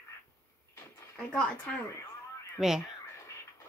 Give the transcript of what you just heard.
I got a tank. Where?